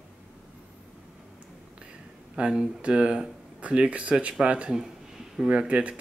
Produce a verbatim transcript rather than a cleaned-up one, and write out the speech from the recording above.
And uh, click search button. You will get.